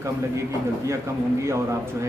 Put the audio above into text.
कम लगेगी, गलतियाँ कम होंगी और आप जो है।